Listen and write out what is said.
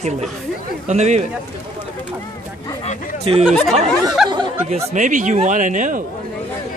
He live? ¿Dónde vive? To Scott, because maybe you want to know.